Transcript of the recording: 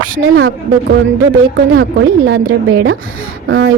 Optional ಹಾಕಬೇಕು ಅಂದರೆ, ಬೇಕು ಅಂದರೆ ಹಾಕ್ಕೊಳ್ಳಿ, ಇಲ್ಲಾಂದರೆ ಬೇಡ.